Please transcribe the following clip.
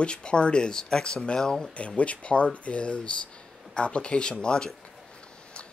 Which part is XML and which part is application logic?